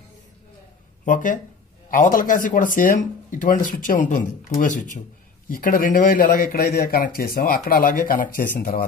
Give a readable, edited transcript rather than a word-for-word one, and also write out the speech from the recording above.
Okay, అవతల కాసి కూడా సేమ్ ఇటువంటి స్విచ్చే ఉంటుంది, 2-వే స్విచ్. ఇక్కడ రెండు వైర్లు ఎలాగ ఎక్కడైతే కనెక్ట్ చేసామో అక్కడ అలాగే కనెక్ట్ చేసిన తర్వాత.